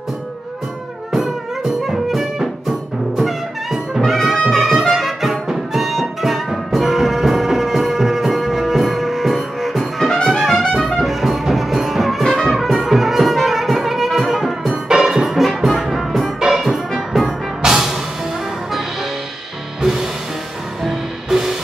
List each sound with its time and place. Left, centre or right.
1.8 s music: centre
10.2 s trumpet: centre
10.7 s music: centre
19.8 s music: centre